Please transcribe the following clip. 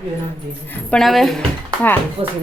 પણ હવે હા.